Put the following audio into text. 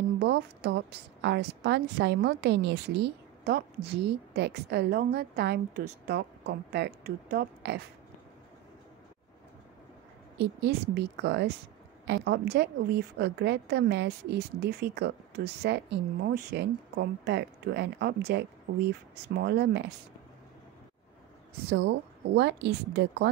Both tops are spun simultaneously, top G takes a longer time to stop compared to top F. It is because an object with a greater mass is difficult to set in motion compared to an object with smaller mass. So, what is the